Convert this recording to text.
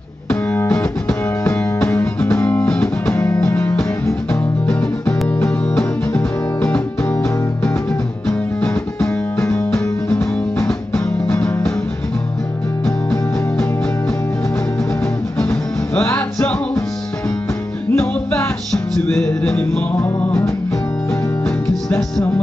I don't know if I should do it anymore, 'cause last time.